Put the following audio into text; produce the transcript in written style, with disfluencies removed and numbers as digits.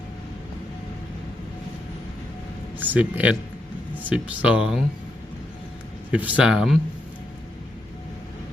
11 12 13